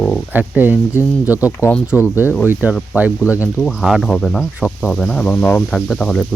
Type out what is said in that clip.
একটা ইঞ্জিন যত কম চলবে ওইটার পাইপগুলো কিন্তু হার্ড হবে না, শক্ত হবে না এবং নরম থাকবে, তাহলে।